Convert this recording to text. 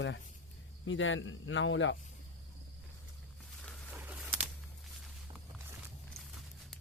นะ มีแต่เน่าแล้ว